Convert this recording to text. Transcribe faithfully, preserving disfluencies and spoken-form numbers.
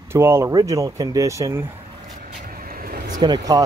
to all original condition, it's gonna cost